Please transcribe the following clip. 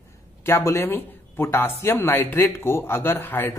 क्या बोले हम? पोटासियम नाइट्रेट को अगर